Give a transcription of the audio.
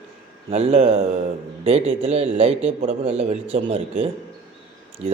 நல்ல டே டயத்தில் லைட்டே போடாமல் நல்ல வெளிச்சமாக இருக்குது. இது.